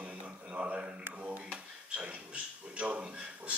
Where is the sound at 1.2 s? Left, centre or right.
Right.